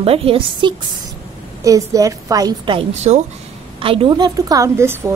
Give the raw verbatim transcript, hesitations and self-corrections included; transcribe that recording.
Here six is there five times, so I don't have to count this four.